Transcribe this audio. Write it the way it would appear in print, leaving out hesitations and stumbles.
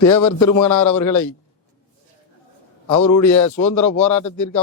தேவர் திருமகனார் அவர்களை அவருடைய சுதந்திர போராட்டத்திற்கு.